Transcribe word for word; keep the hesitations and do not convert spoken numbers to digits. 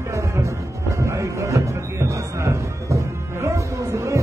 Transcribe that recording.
Ahí.